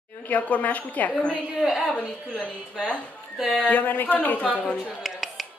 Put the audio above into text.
Jön ki akkor más kutyákkal? Ő még el van így különítve, de Ja, mert még csak két hete van itt. Köcsög lesz.